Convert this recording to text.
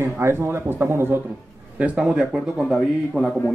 A eso no le apostamos nosotros. Entonces estamos de acuerdo con David y con la comunidad.